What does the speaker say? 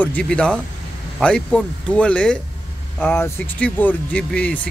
GB தான். iPhone 12 64 GB.